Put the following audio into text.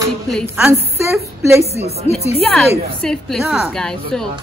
Places and safe places. It is safe. Safe places, guys. So.